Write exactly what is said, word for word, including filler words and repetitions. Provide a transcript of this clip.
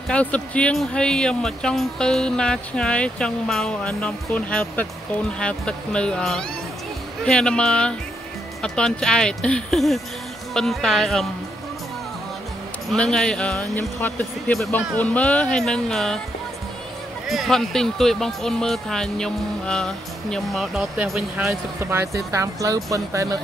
កៅសិបជាងហើយមកចង់ទៅណាឆ្ងាយចង់មកនាំកូនហែលទឹកកូនហែលទឹកនៅ Panama អត់តន់ឆ្អែតប៉ុន្តែអឹមហ្នឹងហើយខ្ញុំថតទេសភាពឲ្យបងប្អូនមើលហើយនឹងថតបន្តិចបន្តួចបងប្អូនមើលថាខ្ញុំខ្ញុំមកដល់ផ្ទះវិញហើយសុខសប្បាយទេតាមផ្លូវប៉ុន្តែនៅ។